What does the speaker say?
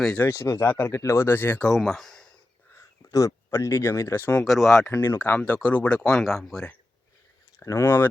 તમે જોઈ શકો ઝાકર કેટલો બધો છે ઘઉંમાં, બધું પલળી ગયો મિત્રો. શું કરવું, આ ઠંડીનું કામ તો કરવું પડે, કોણ કામ કરે? અને હું હવે.